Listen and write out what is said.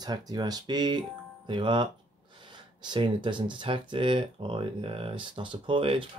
Detect the USB. There you are. Saying it doesn't detect it or it's not supported.